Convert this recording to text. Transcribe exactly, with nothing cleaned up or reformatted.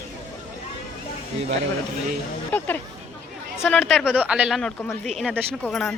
ಹೋಗ್ತಾರೆ. ಸೊ ನೋಡ್ತಾ ಇರ್ಬೋದು, ಅಲ್ಲೆಲ್ಲ ನೋಡ್ಕೊಂಬಂದ್ವಿ. ಇನ್ನು ದರ್ಶನಕ್ಕೆ ಹೋಗೋಣ.